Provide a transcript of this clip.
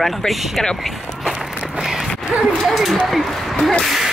Run, ready, gotta go. Hurry, hurry, hurry, hurry.